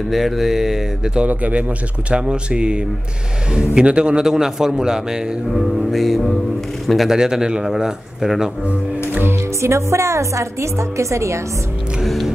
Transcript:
De todo lo que vemos, escuchamos y no tengo una fórmula, me encantaría tenerla, la verdad, pero no. Si no fueras artista, ¿qué serías?